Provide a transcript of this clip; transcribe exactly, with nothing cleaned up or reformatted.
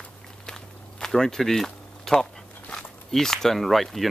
Going to the top eastern right.